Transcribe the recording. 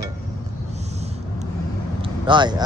Rồi.